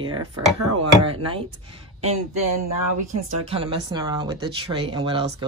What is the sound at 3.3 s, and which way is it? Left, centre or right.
Speech, centre.